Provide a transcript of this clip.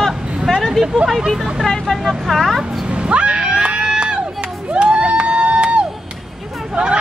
Meron din po kayo dito tribal na cup. Wow! Woo!